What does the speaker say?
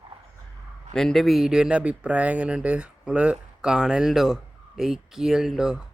എന്റെ വീഡിയോന്റെ അഭിപ്രായം എങ്ങനെയുണ്ട്? നിങ്ങൾ കാണലുണ്ടോ? ലൈക്ക് ചെയ്യലുണ്ടോ?